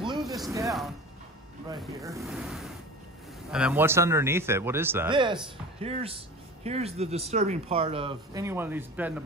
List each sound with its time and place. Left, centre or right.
0.2 s zipper: centre
1.8 s speech: centre